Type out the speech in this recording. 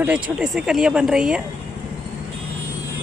छोटे छोटे से कलियां बन रही है।